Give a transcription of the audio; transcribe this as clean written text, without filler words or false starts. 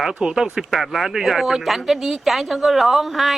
ถูกต้อง18 ล้านนี่ยาย โอ้ เป็น ฉันก็ดีใจฉันก็ร้องไห้